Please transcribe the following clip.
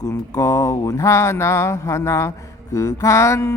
꿈꿔온 하나하나 그.